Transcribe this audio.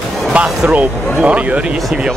Bathrobe Warrior, így hívja.